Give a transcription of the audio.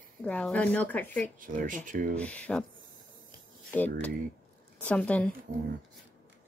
Growlithe. Oh, no card trick. So there's 2, Shuppet. 3, something. 4.